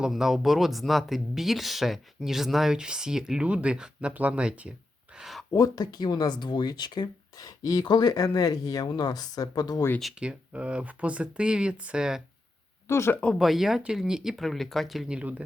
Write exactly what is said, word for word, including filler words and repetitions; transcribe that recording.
Наоборот, знати більше, ніж знають всі люди на планеті. От такі у нас двоєчки. І коли енергія у нас по двоєчки е, в позитиві, це дуже обаятельні і привлекательні люди.